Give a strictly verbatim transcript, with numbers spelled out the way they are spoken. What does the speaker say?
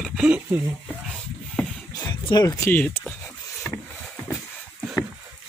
So cute.